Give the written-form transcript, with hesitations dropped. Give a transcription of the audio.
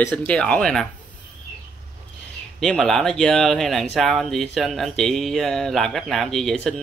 Vệ sinh cái ổ này nè, nếu mà lỡ nó dơ hay là sao anh chị xin anh chị làm cách nào anh chị vệ sinh.